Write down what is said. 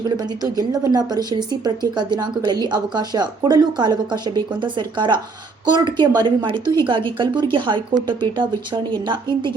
ಬಂದಿದ್ದು, ಎಲ್ಲವನ್ನ ಪರಿಶೀಲಿಸಿ ಪ್ರತ್ಯೇಕ ದಿನಾಂಕಗಳಲ್ಲಿ ಅವಕಾಶ ಕೊಡಲು ಕಾಲಾವಕಾಶ ಬೇಕು ಅಂತ ಸರ್ಕಾರ ಕೋರ್ಟ್ಗೆ ಮನವಿ ಮಾಡಿತ್ತು. ಹೀಗಾಗಿ ಕಲಬುರಗಿ ಹೈಕೋರ್ಟ್ ಪೀಠ ವಿಚಾರಣೆಯನ್ನ ಇಂದಿಗೆ.